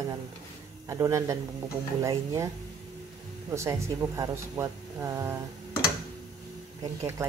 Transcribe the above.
Dengan adonan dan bumbu-bumbu lainnya. Terus saya sibuk harus buat pancake.